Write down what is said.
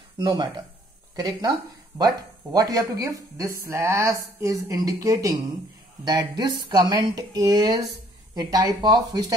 No matter, correct now? But what you have to give, this slash is indicating that this comment is a type of, which